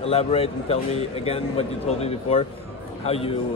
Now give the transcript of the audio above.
Elaborate and tell me again what you told me before, how you